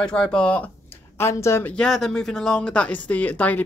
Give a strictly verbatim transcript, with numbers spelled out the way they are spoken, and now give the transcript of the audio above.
Robot. And um, yeah, they're moving along. That is the daily